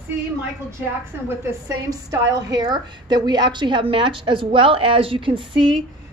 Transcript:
See Michael Jackson with the same style hair that we actually have matched, as well as you can see